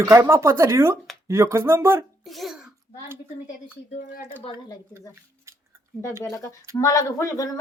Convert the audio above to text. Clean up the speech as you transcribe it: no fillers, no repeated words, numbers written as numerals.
काय मापाचा रिओ, एकच नंबर. आणली तुम्ही त्या दिवशी दोन वेळा डब्बा झाला की तिचा डब्याला का मला हुलगन.